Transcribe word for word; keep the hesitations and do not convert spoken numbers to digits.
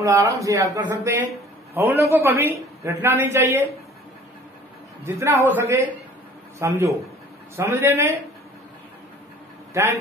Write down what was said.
आराम से याद कर सकते हैं। फॉर्मूलों को कभी रटना नहीं चाहिए, जितना हो सके समझो, समझने में टाइम।